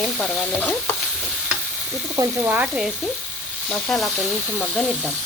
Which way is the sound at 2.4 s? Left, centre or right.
Right.